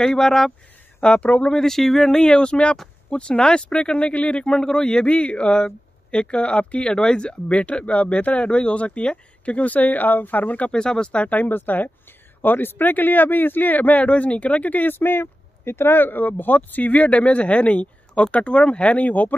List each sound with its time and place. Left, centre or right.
0.0 s speech: centre
1.0 s speech: left
1.5 s speech: centre
4.0 s speech: left; by 5.0 s centre
5.0 s speech: left
10.7 s speech: left
11.2 s speech: left
15.0 s speech: left